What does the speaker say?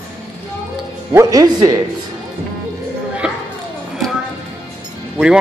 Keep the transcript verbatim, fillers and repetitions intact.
What is it? What do you want?